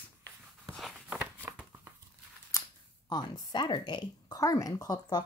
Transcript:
On Saturday, Carmen called